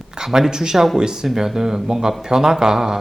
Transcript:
가만히 주시하고 있으면은 뭔가 변화가